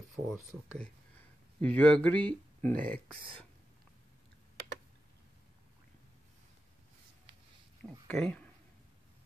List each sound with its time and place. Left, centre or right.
0.1 s speech: centre
7.8 s speech: centre